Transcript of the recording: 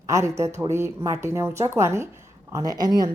આ રીતે થોડી માટીને ઉચકવાની અને એની અંદર.